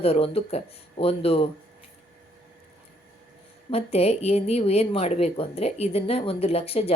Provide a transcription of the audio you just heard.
ಒಂದು ಮತ್ತು ನೀವು ಏನು ಮಾಡಬೇಕು ಅಂದರೆ, ಇದನ್ನು 1 ಲಕ್ಷ.